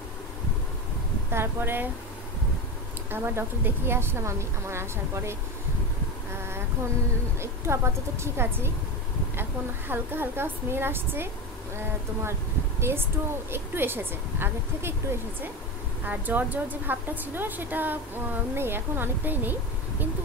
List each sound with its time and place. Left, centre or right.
1.3 s speech: right
3.1 s a woman's voice: right
7.3 s a woman's voice: right